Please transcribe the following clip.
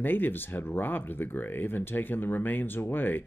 Natives had robbed the grave and taken the remains away.